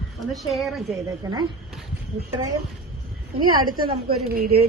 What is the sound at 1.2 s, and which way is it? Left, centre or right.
Speech, centre.